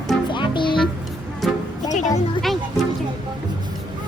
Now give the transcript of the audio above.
Si Ate. Picture daw, no? Ay, picture.